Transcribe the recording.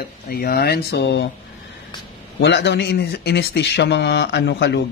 Ayan, so wala daw ni anesthesia mga ano kalugit.